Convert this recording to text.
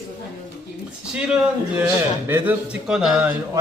실은 이제 매듭 짓거나.